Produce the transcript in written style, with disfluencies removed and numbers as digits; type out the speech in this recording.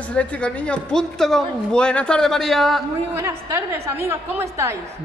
Eléctricosniños.com. Buenas tardes, María. Muy buenas tardes, amigos, ¿cómo estáis?